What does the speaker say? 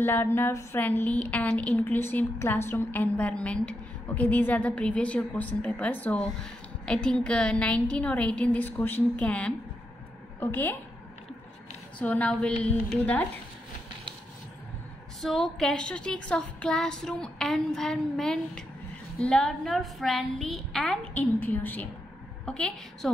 Learner friendly and inclusive classroom environment. Okay, these are the previous year question papers. So I think 19 or 18 this question came. Okay, so now we'll do that. So characteristics of classroom environment, learner friendly and inclusive. Okay, so